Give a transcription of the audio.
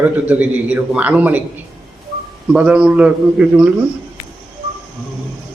13-14 KG এরকম আনুমানিক। বাজার মূল্য এখন কিরকম নেবেন?